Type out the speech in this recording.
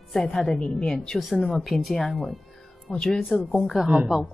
在他的里面，就是那么平静安稳。我觉得这个功课好宝。